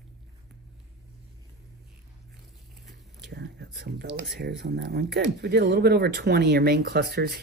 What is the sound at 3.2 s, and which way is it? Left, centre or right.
Speech, right.